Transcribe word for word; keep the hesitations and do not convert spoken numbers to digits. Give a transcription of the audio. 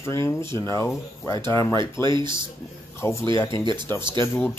Streams, you know, right time, right place. Hopefully I can get stuff scheduled.